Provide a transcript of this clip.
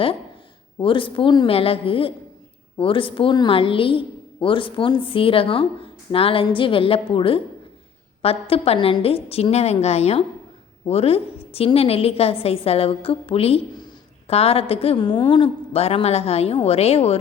ஒரு ஸ்பூன் மிளகு, ஒரு ஸ்பூன் மல்லி, ஒரு ஸ்பூன் சீரகம், 4-5 வெள்ளைப்பூடு, 10-12 சின்ன வெங்காயம், ஒரு சின்ன நெல்லிக்காய் சைஸ் அளவுக்கு புளி, காரத்துக்கு 3 வரமிளகாயும் ஒரே ஒரு.